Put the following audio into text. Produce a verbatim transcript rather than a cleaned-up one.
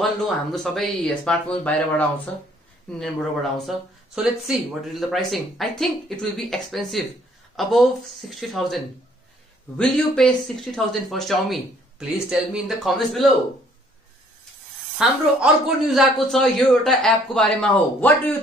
No, हाम्रो सबै smartphone बाहिरबाट आउँछ, इन्डियन बोर्डरबाट आउँछ। So let's see what will the pricing. I think it will be expensive, above sixty thousand. Will you pay sixty thousand for Xiaomi? Please tell me in the comments below. हाम्रो अर्को news आएको छ, यो एउटा एपको बारेमा हो। What do you